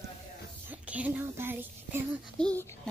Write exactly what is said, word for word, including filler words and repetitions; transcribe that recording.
Can't nobody tell me.